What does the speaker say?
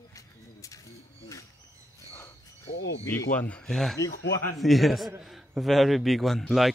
Oh, big one. Yeah. Big one. Yes. Very big one. Like.